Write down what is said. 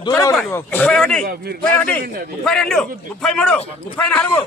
31, 31, 32, 33, 34.